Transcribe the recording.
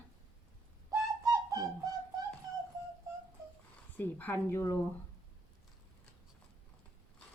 โอ้4,000 ยูโร